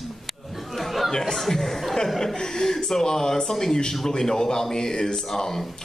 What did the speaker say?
Yes. So something you should really know about me is